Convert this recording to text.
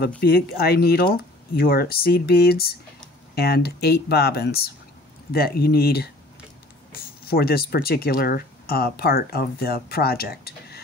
A big eye needle, your seed beads, and 8 bobbins that you need for this particular part of the project.